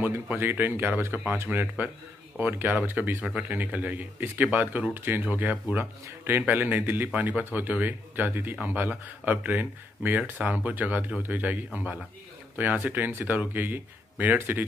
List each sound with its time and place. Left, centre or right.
0.0 s speech: right
5.8 s speech: right